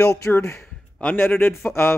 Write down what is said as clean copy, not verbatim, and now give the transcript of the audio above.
Unfiltered, unedited